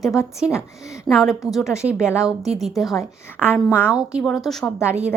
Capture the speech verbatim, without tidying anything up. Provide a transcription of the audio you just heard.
পারছি না, না হলে পুজোটা সেই বেলা অবধি দিতে হয়। আর মাও কি বলতো সব দাঁড়িয়ে।